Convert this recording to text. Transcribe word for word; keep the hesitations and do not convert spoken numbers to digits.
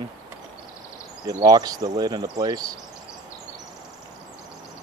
It locks the lid into place.